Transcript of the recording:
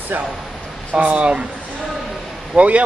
So. Well, yeah,